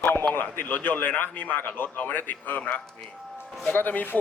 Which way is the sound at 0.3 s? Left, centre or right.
Left.